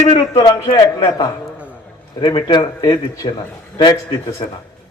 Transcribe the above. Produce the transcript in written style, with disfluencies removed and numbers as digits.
পৃথিবীর উত্তরাংশে এক নেতা রেমিটেন্স এ দিচ্ছে না, ট্যাক্স দিতেছে না।